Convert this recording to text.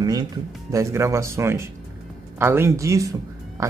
Das gravações. Além disso, a